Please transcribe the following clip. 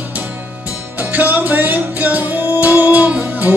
I come and go.